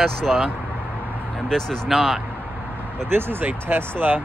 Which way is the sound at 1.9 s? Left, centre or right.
Centre.